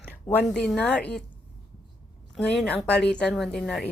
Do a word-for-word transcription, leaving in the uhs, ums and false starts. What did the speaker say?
One dinar, it, ngayon ang palitan one dinar.